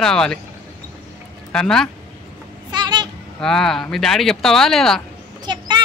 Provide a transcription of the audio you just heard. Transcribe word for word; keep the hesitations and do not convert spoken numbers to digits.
రావాలి అన్నా. సరే. మీ డాడీ చెప్తావా లేదా? చెప్తా.